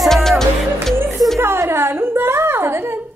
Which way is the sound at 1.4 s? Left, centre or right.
Right.